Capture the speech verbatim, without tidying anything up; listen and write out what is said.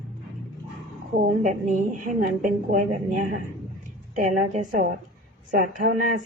โค้งแบบนี้ให้เหมือนเป็นกลวยแบบนี้ค่ะ แต่เราจะสอดสอดเข้าหน้า